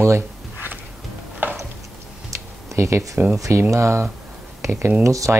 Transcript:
Thì cái phím cái nút xoay.